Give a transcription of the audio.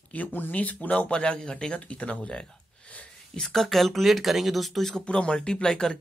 ये 19 पुनः ऊपर जाके घटेगा तो इतना हो जाएगा। इसका कैलकुलेट करेंगे दोस्तों, इसको पूरा मल्टीप्लाई कर।